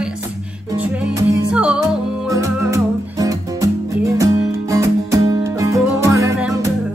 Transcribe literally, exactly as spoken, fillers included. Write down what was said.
And trade his whole world, yeah, for one of them girls.